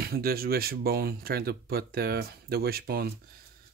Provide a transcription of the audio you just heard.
This wishbone, trying to put the wishbone.